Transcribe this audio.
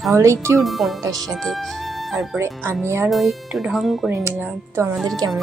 হলো এই কিউট বোনটার সাথে। তারপরে আমি আরও একটু ঢং করে নিলাম। তো আমাদের কেমন।